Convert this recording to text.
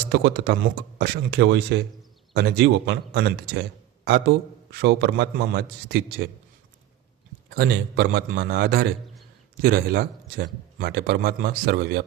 મસ્તકો તથા મુખ અસંખ્ય હોય છે અને જીવો પણ અનંત છે. આ તો સૌ પરમાત્મામાં જ સ્થિત છે અને પરમાત્માના આધારે જ રહેલા છે. માટે પરમાત્મા સર્વવ્યાપક.